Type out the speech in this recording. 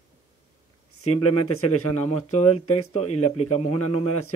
Simplemente seleccionamos todo el texto y le aplicamos una numeración.